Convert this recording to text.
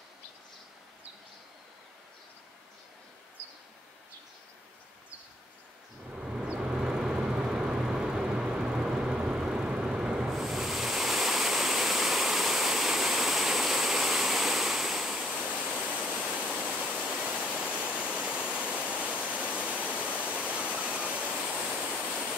(no speech)